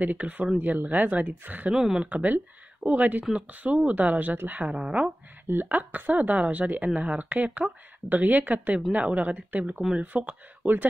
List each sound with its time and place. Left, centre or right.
0.0 s speech: right
1.7 s speech: centre
2.0 s speech: right
4.7 s speech: centre
5.5 s speech: right